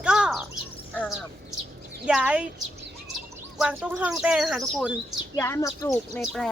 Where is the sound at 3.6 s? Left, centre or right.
Centre.